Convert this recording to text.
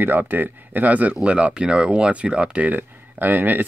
Me to update. It has it lit up, you know, it wants me to update it. And it